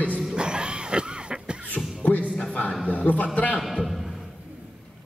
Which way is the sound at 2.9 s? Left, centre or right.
Left.